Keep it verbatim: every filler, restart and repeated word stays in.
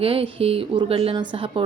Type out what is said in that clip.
ಈ ಹುರ್ಗಡ್ಲೆನೂ ಸಹ.